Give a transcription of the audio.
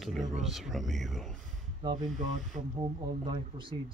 Deliver us from evil. Loving God, from whom all life proceeds,